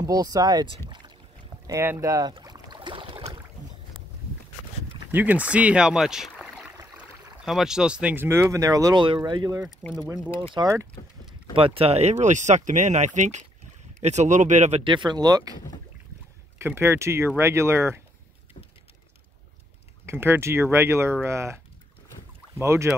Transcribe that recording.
Both sides, and you can see how much those things move, and they're a little irregular when the wind blows hard, but it really sucked them in. I think it's a little bit of a different look compared to your regular Mojo.